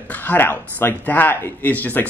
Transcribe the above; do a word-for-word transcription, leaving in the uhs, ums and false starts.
Cutouts, like that is just like